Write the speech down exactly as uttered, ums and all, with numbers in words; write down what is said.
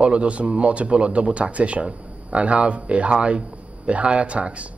All of those multiple or double taxation and have a high, a higher tax.